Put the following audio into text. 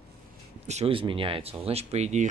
Все изменяется. Значит, по идее,